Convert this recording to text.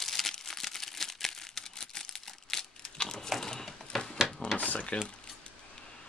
One second.